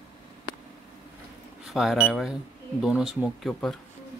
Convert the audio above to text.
Fire आया हुआ है दोनों स्मोक के ऊपर।